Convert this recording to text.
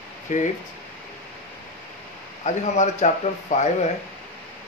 Fifth. आज हमारा chapter 5 है।